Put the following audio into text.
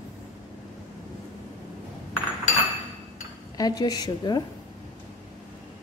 Add your sugar.